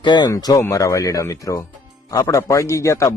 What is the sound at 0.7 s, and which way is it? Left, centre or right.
Speech, left.